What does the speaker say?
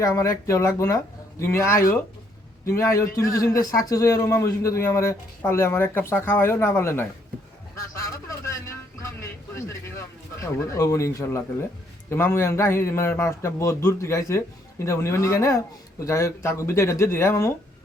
আমার একটাও লাগবো না, তুমি আয়ো, তুমি আয়ো, তুমি তো শুনতে সাকসেস হয়ে আরো মামু শুনতে তুমি আমার পারলে আমার এক কাপ চা খাওয়াইও, না পারলে নাই। হবো ইনশাল্লাহ। তাহলে তো মামু এখন রাহি, মানে মানুষটা বহুত দূর থেকে আইছে, কিন্তু উনি মানে কেন তো যাই হোক, তাকে বিদায়টা দিয়ে দিই, হ্যাঁ মামু।